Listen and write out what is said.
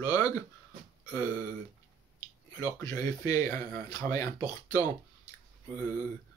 Alors que j'avais fait un travail important.